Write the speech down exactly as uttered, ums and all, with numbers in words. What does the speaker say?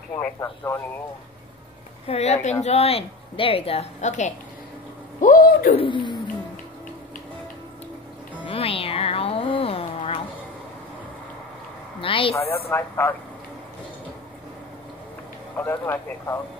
Teammates not joining in. Hurry up and join. There you go. Okay. Nice. Oh, that was a nice start. Oh, that was a nice hit, Cole.